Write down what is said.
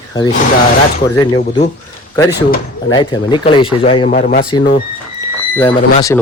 હવે સીધા રાજકોટ જઈને એવું બધું કરીશું અને અહીંથી અમે નીકળીએ છીએ. જો અહીંયા મારા માસીનું.